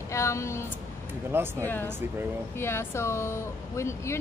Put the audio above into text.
Even last night, we didn't sleep very well. Yeah, so when you're